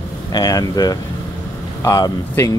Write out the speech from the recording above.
And things.